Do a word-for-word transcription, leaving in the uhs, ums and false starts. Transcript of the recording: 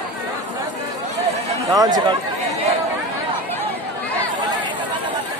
कौन सी?